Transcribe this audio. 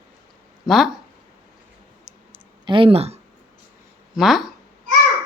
মা, এই মা, মা।